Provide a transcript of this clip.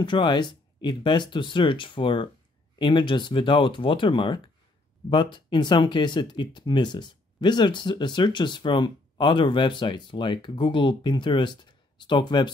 Tries its best to search for images without watermark, but in some cases it misses. Vizard searches from other websites like Google, Pinterest, stock websites.